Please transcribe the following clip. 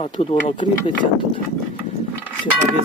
А тут воно кріпиться, тут.